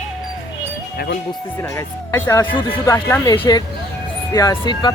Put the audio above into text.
এখন বুঝতেছি না গাইস। শুধু শুধু আসলাম, এসে সিট।